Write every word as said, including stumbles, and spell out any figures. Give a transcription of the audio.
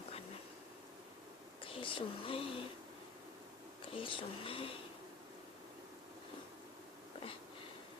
ก่อนนะ ใครส่งให้ ใครส่งให้ ไป